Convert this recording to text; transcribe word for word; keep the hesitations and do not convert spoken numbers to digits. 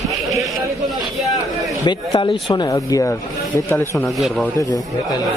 બેતાલીસો ને અગિયાર, બેતાલીસો ને અગિયાર ભાવ છે.